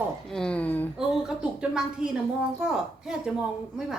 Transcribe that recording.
อืม เออกระตุกจนบางทีนะมองก็แทบจะมองไม่ไหว